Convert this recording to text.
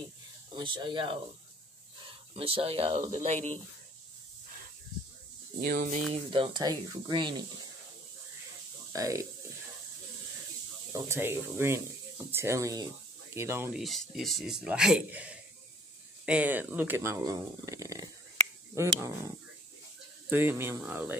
I'm gonna show y'all. I'm gonna show y'all the lady. You know what I mean? Don't take it for granted. Like, don't take it for granted. I'm telling you, get on this. This is like, man, look at my room, man. Look at my room. Look at me and my old lady.